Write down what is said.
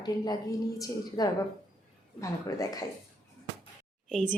লাগিয়ে নিয়েছি, দাঁড়াও ভালো করে দেখাই। এই যে।